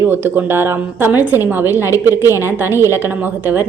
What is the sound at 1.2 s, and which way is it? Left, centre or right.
A woman's voice, right.